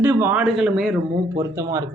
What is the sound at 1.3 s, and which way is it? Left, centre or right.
Speech, centre.